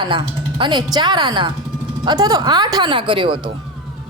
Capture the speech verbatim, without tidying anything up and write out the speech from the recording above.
આના અને ચાર આના અથવા તો આઠ આના કર્યો હતો.